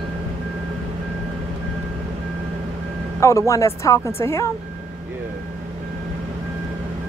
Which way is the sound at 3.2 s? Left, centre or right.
Centre.